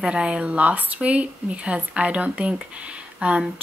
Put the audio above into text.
That I lost weight, because I don't think